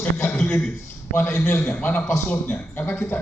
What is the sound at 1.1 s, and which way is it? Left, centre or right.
A man's voice, left.